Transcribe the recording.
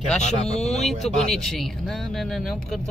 Eu acho muito bonitinha. Não, não, não, não, porque eu não tô